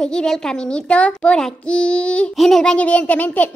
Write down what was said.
Seguir el caminito por aquí. En el baño evidentemente